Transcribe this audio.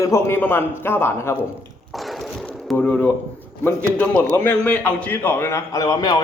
พวกนี้ประมาณ 9 บาทนะครับผม ดูดูดูมันกินจนหมดแล้วแม่งไม่เอาชีสออกเลยนะ อะไรวะไม่เอา